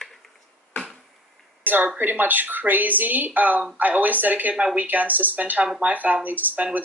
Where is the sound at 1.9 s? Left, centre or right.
Right.